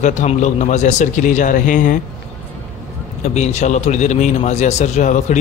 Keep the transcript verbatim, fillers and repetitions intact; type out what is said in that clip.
वक्त हम लोग नमाज असर के लिए जा रहे हैं। अभी इंशाअल्लाह थोड़ी देर में ही नमाज असर जो है वो खड़ी।